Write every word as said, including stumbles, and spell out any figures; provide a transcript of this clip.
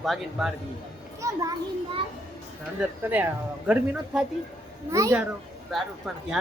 ભાગીને બહાર ગઈ. કેમ ભાગીને બહાર? અંદર તને ગરમી નથી થતી? મુંજારો તારું પણ ધ્યાન.